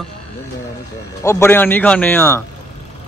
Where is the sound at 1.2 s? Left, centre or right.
Centre.